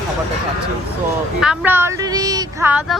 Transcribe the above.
খাবারটা খাচ্ছি। তো আমরা অলরেডি খাওয়া দাওয়া।